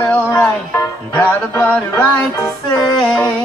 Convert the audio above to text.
Right, you got a bloody right to say.